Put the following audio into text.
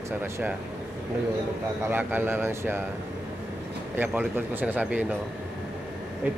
Nagsara siya. Ngayon, nagkakalakal na lang siya. Kaya paulit-ulit ko sinasabi, no?